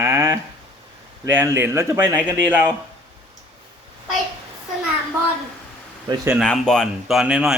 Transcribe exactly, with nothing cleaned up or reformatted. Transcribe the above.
แลนเหล่นเราจะไปไหนกันดีเรา ไปสนามบอล ไปสนามบอลตอนน้อยๆ